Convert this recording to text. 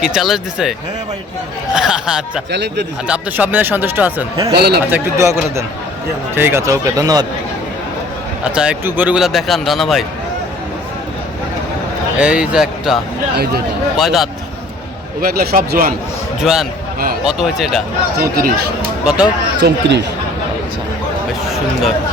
কি চ্যালেঞ্জ দিছে? হ্যাঁ ভাই, ঠিক আছে। আচ্ছা। চ্যালেঞ্জ দিয়ে দিছে। আচ্ছা, আপনি সব মিলে সন্তুষ্ট আছেন? বলেন আপনি। আচ্ছা, একটু দোয়া করে দেন। ঠিক আছে, ওকে, ধন্যবাদ। আচ্ছা, একটু গরুগুলা দেখান রানা ভাই। এই যে একটা। এই যে এটা। কয় দাঁত? ও এগুলা সব জোয়ান। জোয়ান। হ্যাঁ। কত হয়েছে এটা? 34। কত? 34। আচ্ছা, বেশ সুন্দর।